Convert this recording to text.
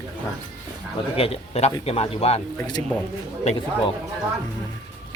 ครับตอนที่แกจะไปรับแกมาอยู่บ้าน ไปกระซิบบอก ไปกระซิบบอก